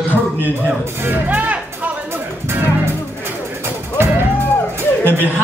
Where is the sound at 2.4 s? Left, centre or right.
Right.